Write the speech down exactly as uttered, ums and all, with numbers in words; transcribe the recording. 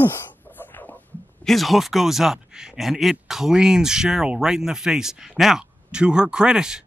His hoof goes up and it cleans Cheryl right in the face. Now, to her credit,